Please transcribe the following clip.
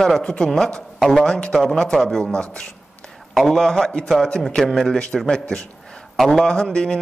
Tutunmak, Allah'ın kitabına tabi olmaktır. Allah'a itaati mükemmelleştirmektir. Allah'ın dininden